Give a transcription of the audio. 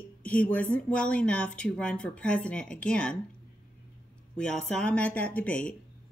He wasn't well enough to run for president again. We all saw him at that debate.